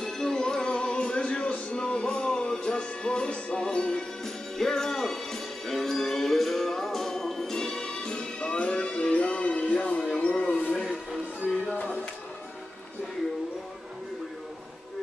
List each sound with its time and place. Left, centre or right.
0.0 s music: centre